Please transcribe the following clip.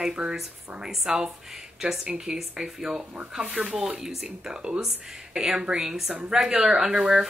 Diapers for myself, just in case I feel more comfortable using those. I am bringing some regular underwear.